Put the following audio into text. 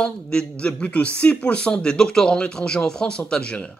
Plutôt 6% des doctorants étrangers en France sont algériens.